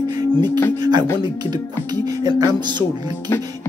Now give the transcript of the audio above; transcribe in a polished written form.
Nikki, I wanna get a quickie, and I'm so leaky.